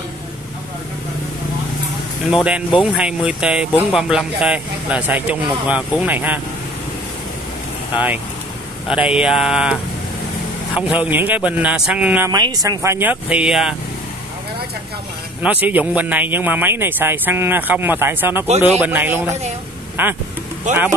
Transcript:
Model 420T, 435T là xài chung một cuốn này ha. Rồi ở đây thông thường những cái bình xăng máy xăng pha nhớt thì nó sử dụng bình này, nhưng mà máy này xài xăng không mà tại sao nó cũng đưa bình này luôn đó hả?